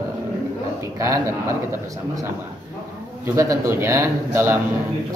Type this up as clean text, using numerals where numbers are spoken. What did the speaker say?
Nantikan dan mari kita bersama-sama. Juga tentunya dalam.